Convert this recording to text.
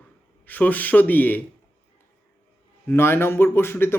শস্য দিয়ে। 9 নম্বর প্রশ্নটি।